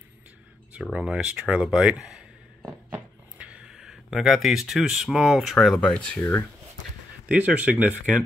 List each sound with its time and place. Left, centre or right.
0.9 s speech: right
3.3 s a sound: right
3.6 s speech: centre
5.8 s speech: left
7.2 s speech: right